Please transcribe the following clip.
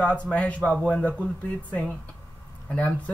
Stars Mahesh Babu and Rakul Preet Singh, and I'm